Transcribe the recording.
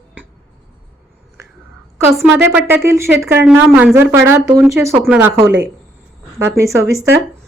कसमादे पट्ट्यातील शेतकऱ्यांना मांजरपाडा 2चे स्वप्न दाखवले. बातमी सविस्तर.